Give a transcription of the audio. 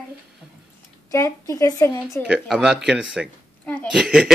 Jeff, you can sing it too. Okay, I'm not going to sing. Okay.